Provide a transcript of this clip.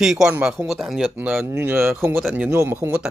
Khi con mà không có tản nhiệt, không có tản nhiệt nhôm mà không có tản.